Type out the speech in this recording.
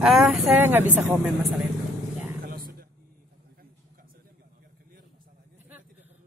Saya nggak bisa komen masalah itu.